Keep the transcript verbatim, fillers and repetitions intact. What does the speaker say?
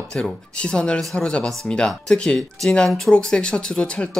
옆태로 시선을 사로잡았습니다. 특히 진한 초록색 셔츠도 찰떡.